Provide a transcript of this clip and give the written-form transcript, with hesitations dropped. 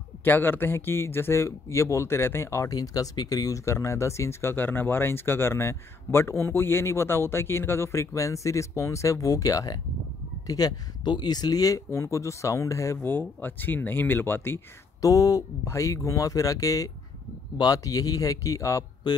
क्या करते हैं कि जैसे ये बोलते रहते हैं 8 इंच का स्पीकर यूज करना है, 10 इंच का करना है, 12 इंच का करना है, बट उनको ये नहीं पता होता कि इनका जो फ्रीक्वेंसी रिस्पॉन्स है वो क्या है, ठीक है। तो इसलिए उनको जो साउंड है वो अच्छी नहीं मिल पाती। तो भाई घुमा फिरा के बात यही है कि आप